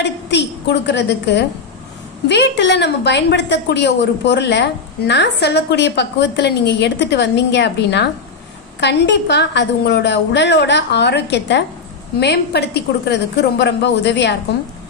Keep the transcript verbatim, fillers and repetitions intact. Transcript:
மேம்படுத்தி கொடுக்கறதுக்கு வீட்டில் நம்ம பயன்படுத்தக்கூடிய ஒரு பொருளை நான் சொல்லக்கூடிய பக்குவத்தில் நீங்கள் எடுத்துகிட்டு வந்தீங்க அப்படின்னா கண்டிப்பாக அது உங்களோட உடலோட ஆரோக்கியத்தை மேம்படுத்தி கொடுக்கறதுக்கு ரொம்ப ரொம்ப உதவியாக இருக்கும்.